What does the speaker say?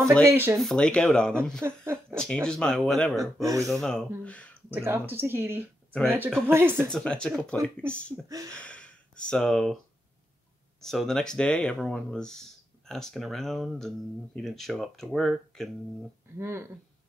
On vacation. Flake out on him. Change his mind, whatever. Well, we don't know. Took off to Tahiti. It's a magical place. It's a magical place. So the next day, everyone was asking around, and he didn't show up to work, and